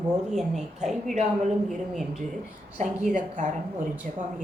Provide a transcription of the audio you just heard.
போது என்னை கைவிடாமலும் இரும் என்று சங்கீதக்காரன் ஒரு ஜெபம்.